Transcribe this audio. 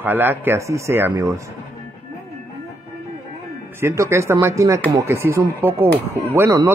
Ojalá que así sea, amigos. Siento que esta máquina como que sí es un poco, bueno, no.